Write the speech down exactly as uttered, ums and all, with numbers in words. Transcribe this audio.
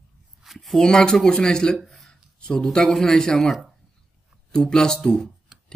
Four মাৰ্কছৰ question আহিছিলে। চ' দুটা কুৱেশ্যন আহিছে আমাৰ, two plus two.